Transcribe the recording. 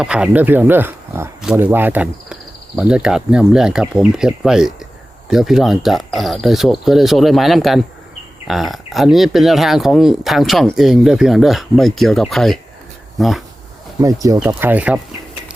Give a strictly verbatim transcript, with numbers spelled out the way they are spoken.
ผ่านได้อเพียงเด้ออ่าบ่ได้ว่ากัน บรรยากาศย่ำแรงครับผมเฮ็ดไว้ เดี๋ยวพี่น้องจะอ่าได้โชคก็ได้โชคได้หมาน้ำกัน อ่าอันนี้เป็นแนวทางของทางช่องเองเด้อพี่น้องเด้อไม่เกี่ยวกับใคร เนาะ ไม่เกี่ยวกับใครครับ